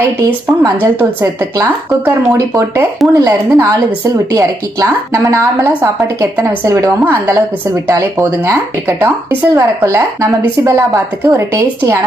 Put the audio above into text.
1/2 teaspoon மஞ்சள் தூள் சேர்த்துக்கலாம். குக்கர் மூடி போட்டு 3ல இருந்து 4 விசில் விட்டு இறக்கிக்கலாம். நம்ம நார்மலா சாப்பாட்டுக்கு எத்தனை விசில் விடுவோமோ அந்த அளவுக்கு விசில் விட்டாலே போதுங்க. இருக்கட்டும். விசில் வரக்குள்ள நம்ம பிசிபெல்லா பாத்துக்கு ஒரு டேஸ்டியான